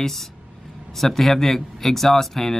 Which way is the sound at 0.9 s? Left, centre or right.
Centre.